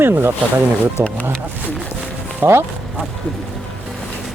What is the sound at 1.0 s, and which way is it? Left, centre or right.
Wild animals, right.